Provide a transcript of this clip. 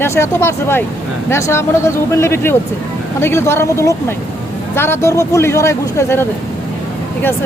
নেশা এত বাড়ছে ভাই, নেশা মনে করছে ওপেনলি বিক্রি হচ্ছে, মানে এগুলো ধরার মতো লোক নাই। যারা ধরবো পুলিশ, ওরাই ঘুষ খায় ছেড়ে দেয়, ঠিক আছে।